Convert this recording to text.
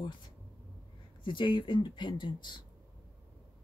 The Day of Independence.